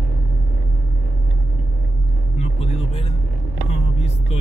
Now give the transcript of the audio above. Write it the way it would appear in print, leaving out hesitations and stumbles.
No he podido ver, no he visto.